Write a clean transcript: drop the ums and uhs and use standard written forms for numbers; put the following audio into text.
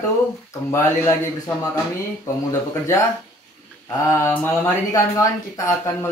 Kembali lagi bersama kami Pemuda Pekerja. Malam hari ini kawan-kawan kita akan